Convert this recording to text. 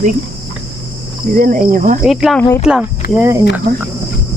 Hindi na inyo ha? Wait lang, wait lang. Hindi na inyo ha?